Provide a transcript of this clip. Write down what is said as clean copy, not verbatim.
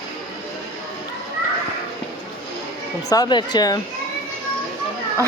Kumsal Berçem.